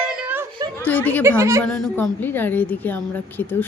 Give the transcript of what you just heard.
তো এদিকে ভাং বানানো কমপ্লিট, আর এদিকে আমরা খেতেও।